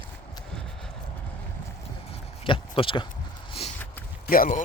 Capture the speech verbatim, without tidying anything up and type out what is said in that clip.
Gel Doçka. Gel oğlum.